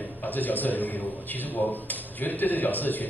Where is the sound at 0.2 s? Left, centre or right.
Left.